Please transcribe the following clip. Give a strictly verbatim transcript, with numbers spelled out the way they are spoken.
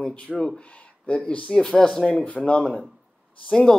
True that you see a fascinating phenomenon. Single